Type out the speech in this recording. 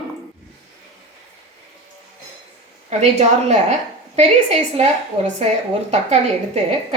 அதே ஜாரில் பெரிய சைஸில் ஒரு தக்காளி எடுத்து.